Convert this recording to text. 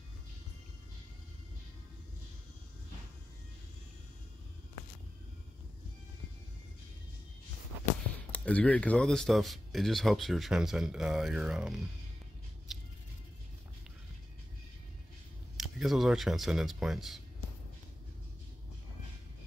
It's great because all this stuff, it just helps your transcend, I guess those are transcendence points.